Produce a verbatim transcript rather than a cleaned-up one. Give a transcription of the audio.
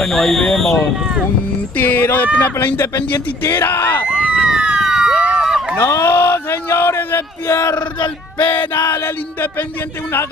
Bueno, ahí vemos un tiro de penal para Independiente y tira. No, señores, se pierde el penal el Independiente, una